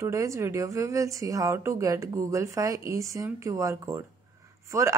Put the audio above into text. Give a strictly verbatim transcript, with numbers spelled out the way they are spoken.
Today's video we will see how to get Google Fi eSIM Q R code. For